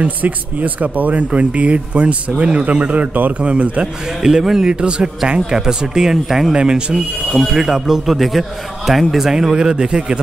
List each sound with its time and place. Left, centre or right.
0.2 s speech: right
3.4 s speech: right
4.2 s a man's voice: centre
7.4 s a man's voice: centre